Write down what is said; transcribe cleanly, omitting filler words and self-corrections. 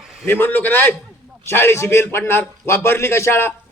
मी म्हणलो का नाही शाळेची बेल पडणार, वा भरली का शाळा?